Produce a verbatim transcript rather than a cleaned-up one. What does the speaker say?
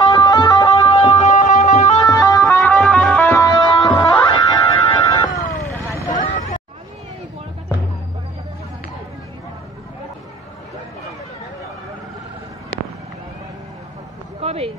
কবে?